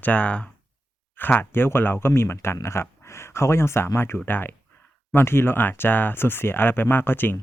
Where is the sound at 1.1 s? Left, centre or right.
Left.